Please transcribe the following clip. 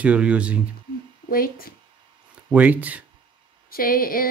You're using? Wait. Wait.